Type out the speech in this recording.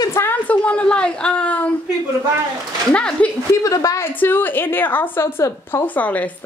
Time to want to like people to buy it. Not people to buy it too, and then also to post all that stuff.